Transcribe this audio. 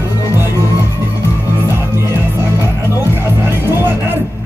の迷いて酒や魚の飾りとはなる。